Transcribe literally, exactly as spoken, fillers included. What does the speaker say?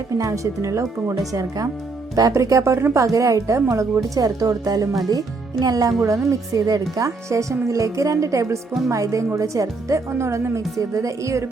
പിന്നെ ആവശ്യത്തിനുള്ള ഉപ്പും കൂടെ ചേർക്കാം. പാപ്രിക്ക പൗഡറിന് പകരമായിട്ട് മുളക് പൊടി ചേർത്ത് കൊടുത്താലും മതി. ഇനി എല്ലാം കൂടെ ഒന്ന് മിക്സ് ചെയ്തെടുക്കാം. ശേഷം ഇതിലേക്ക് രണ്ട് ടേബിൾ സ്പൂൺ മൈദയും കൂടെ ചേർത്തിട്ട് ഒന്നുകൂടെ ഒന്ന് മിക്സ് ചെയ്തത് ഈ ഒരു.